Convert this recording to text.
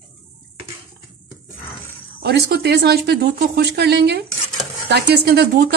और इसको तेज आंच पे दूध को खुश्क कर लेंगे ताकि इसके अंदर दूध का।